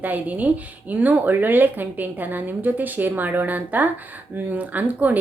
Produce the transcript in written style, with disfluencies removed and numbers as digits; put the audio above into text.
ಇದ್ದೀನಿ. ಇನ್ನೂ ಒಳ್ಳೊಳ್ಳೆ ಕಂಟೆಂಟನ್ನು ನಿಮ್ಮ ಜೊತೆ ಶೇರ್ ಮಾಡೋಣ ಅಂತ ಅಂದ್ಕೊಂಡಿದ್ದೀನಿ.